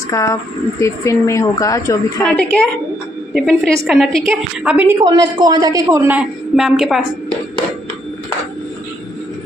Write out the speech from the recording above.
का टिफ़िन में होगा जो भी खाना, ठीक है, टिफिन फ्रेश करना, ठीक है। अभी नहीं खोलना इसको, वहाँ जाके खोलना है मैम के पास।